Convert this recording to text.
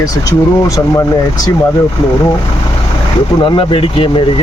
ಸಚಿವರು ಸನ್ಮಾನ್ಯ HC ಮಹದೇವಪ್ಪನವರು ಇವತ್ತು ನನ್ನ ಬೇಡಿಕೆಯ ಮೇರೆಗೆ.